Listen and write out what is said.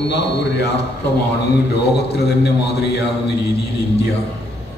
ഒരു രാഷ്ട്രമാണ് ലോകത്തിന് തന്നെ മാതൃകയാകുന്ന രീതിയിൽ ഇന്ത്യ.